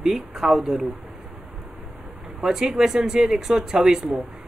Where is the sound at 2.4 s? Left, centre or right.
Centre.